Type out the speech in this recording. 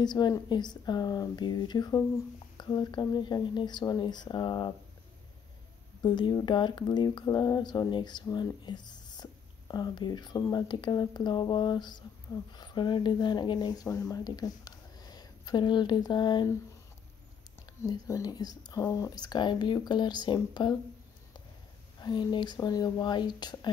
This one is a beautiful color combination. Next one is a blue, dark blue color. So next one is a beautiful multicolor flowers floral design. Again next one multicolor floral design. This one is sky blue color, simple. And next one is white.